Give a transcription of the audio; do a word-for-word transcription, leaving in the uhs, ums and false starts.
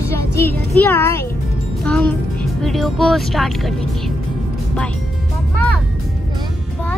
जैसी जैसी आए तो हम वीडियो को स्टार्ट कर देंगे। बाय। मम्मा।